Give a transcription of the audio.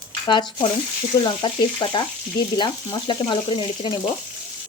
পাঁচ ফোড়ন, শুকনো লঙ্কা, তেজপাতা দিয়ে দিলাম। মশলাকে ভালো করে নেড়ে চেড়ে নেব।